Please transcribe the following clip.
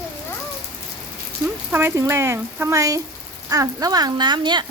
ทำไมถึงแรงทำไม อ่ะ ระหว่างน้ำเนี้ย